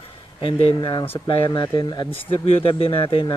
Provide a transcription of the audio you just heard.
And then ang supplier natin at distributor din natin.